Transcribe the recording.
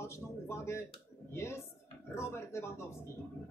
Baczną uwagę jest Robert Lewandowski.